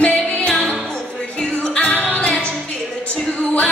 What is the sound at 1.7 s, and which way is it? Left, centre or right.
Music, left.